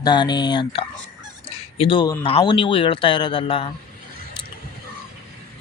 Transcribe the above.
ಅಂತ. ಇದು ನಾವು ನೀವು ಹೇಳ್ತಾ ಇರೋದಲ್ಲ.